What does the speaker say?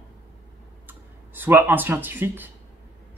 Soit un scientifique.